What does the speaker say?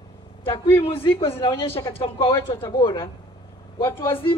Takwimu ziko zinaonyesha katika mkoa wetu wa Tabora watu wazima.